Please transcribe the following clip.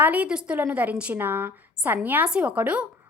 దుస్తులను ధరించిన సన్యాసి ఒకడు.